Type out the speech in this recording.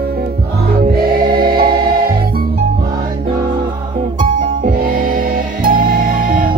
Kanpe sou mòn nan.